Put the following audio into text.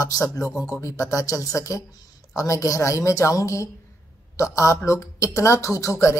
आप सब लोगों को भी पता चल सके। और मैं गहराई में जाऊंगी तो आप लोग इतना थू थू करें।